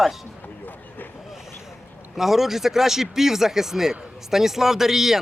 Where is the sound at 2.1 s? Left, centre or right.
Centre.